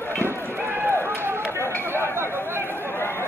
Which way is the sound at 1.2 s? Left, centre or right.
Right.